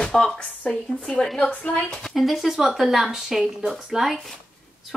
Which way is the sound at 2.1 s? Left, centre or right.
Centre.